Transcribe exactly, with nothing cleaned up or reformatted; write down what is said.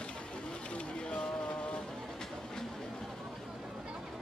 오른쪽이요.